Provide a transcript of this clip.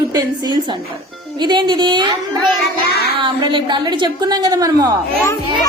Utensils అంటారు. ఇదేంది ఇది? అంబ్రెల్లా. ఇప్పుడు ఆల్రెడీ చెప్పుకున్నాం కదా మనము.